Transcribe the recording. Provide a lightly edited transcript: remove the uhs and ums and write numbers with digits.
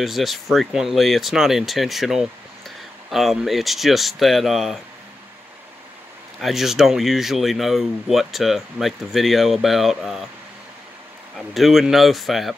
This frequently. It's not intentional. It's just that I just don't usually know what to make the video about. I'm doing NoFap.